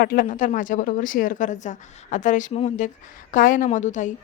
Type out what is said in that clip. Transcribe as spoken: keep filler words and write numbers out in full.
वाटलं ना तर माझ्याबरोबर शेअर करत जा. आता रेश्मा म्हणते, काय आहे ना मधुताई.